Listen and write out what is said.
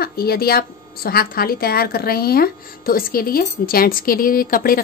यदि आप सुहाग थाली तैयार कर रहे हैं तो इसके लिए जेंट्स के लिए भी कपड़े।